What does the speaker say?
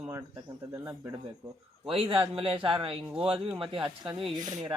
ಮಾಡ್ತಕ್ಕಂಥದ್ದನ್ನು ಬಿಡಬೇಕು. ಒಯ್ದಾದ್ಮೇಲೆ ಸಾರ್ ಹಿಂಗೆ ಹೋದ್ವಿ ಮತ್ತು ಹಚ್ಕೊಂಡ್ವಿ, ಹೀಟ್ರ್ ನೀರು.